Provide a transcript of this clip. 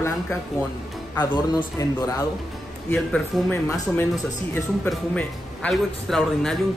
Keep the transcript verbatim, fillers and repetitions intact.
Blanca con adornos en dorado y el perfume más o menos así. Es un perfume algo extraordinario.